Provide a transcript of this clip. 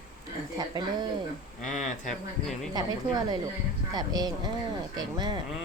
Tap ไปเลย Tap อย่างนี้ Tap ให้ทั่วเลยลูก tap เองเก่งมาก